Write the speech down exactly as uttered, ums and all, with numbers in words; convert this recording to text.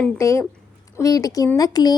అంటే వీటి కింద క్లీన్.